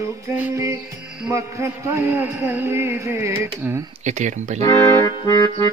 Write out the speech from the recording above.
यति हेरौँ पहिला।